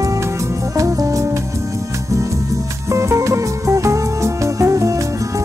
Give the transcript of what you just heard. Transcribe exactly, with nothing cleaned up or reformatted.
(no speech)